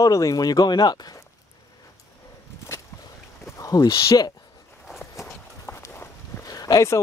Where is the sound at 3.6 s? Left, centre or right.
Left.